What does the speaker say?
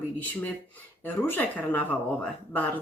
Robiliśmy róże karnawałowe. Bardzo.